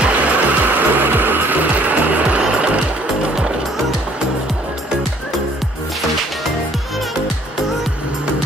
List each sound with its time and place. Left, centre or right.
0.0 s music: right
0.7 s music: right